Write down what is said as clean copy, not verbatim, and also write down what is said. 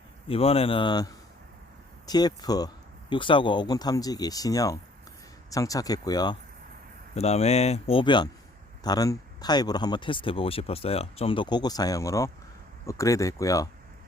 이번에는 TF 649 어군 탐지기 신형 장착했고요. 그 다음에 모변 다른 타입으로 한번 테스트 해보고 싶었어요. 좀 더 고급 사양으로 업그레이드 했고요.